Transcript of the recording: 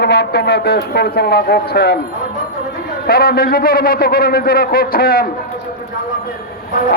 মাধ্যমে দেশ পরিচালনা করছেন, তারা নিজেদের মতো করে নিজেরা করছেন।